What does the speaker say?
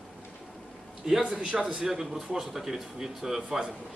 І як захищатися як від брутфорсу, так і від фазінгу?